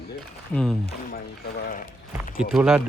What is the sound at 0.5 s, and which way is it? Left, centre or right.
Speech, centre.